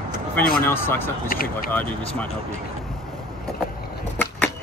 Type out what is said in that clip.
If anyone else sucks at this trick like I do, this might help you.